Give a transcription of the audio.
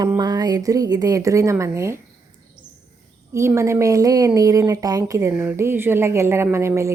ನಮ್ಮ ಎದುರಿಗಿದೆ, ಎದುರಿನ ಮನೆ. ಈ ಮನೆ ಮೇಲೆ ನೀರಿನ ಟ್ಯಾಂಕ್ ಇದೆ ನೋಡಿ. ಯೂಶ್ವಲ್ ಆಗಿ ಎಲ್ಲರ ಮನೆ ಮೇಲೆ.